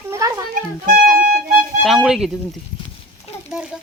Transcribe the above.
रांगोळी घेते तुम्ही ती.